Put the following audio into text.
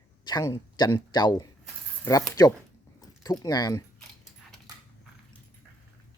ช่างจันเจ้า รับจบ ทุกงาน